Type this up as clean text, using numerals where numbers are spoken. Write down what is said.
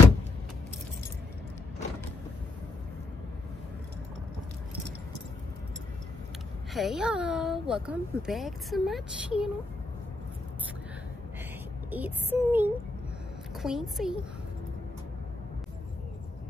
Hey y'all, welcome back to my channel. It's me, Queen C.